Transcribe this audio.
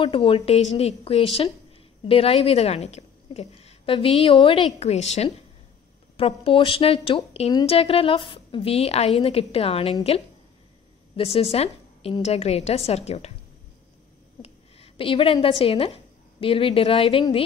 വോൾട്ടേജിന്റെ equation derive ചെയ്ത് കാണിക്കും. ഓക്കെ, അപ്പോൾ VOയുടെ equation proportional to integral of VI എന്ന് കിട്ടുകയാണെങ്കിൽ this is an integrated circuit. അപ്പോൾ ഇവിടെ എന്താ ചെയ്യുന്നത്? Will be deriving the